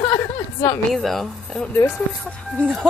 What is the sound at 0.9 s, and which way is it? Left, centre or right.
Speech, centre.